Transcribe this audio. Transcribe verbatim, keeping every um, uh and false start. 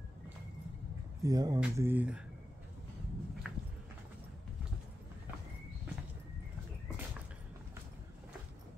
Here on the.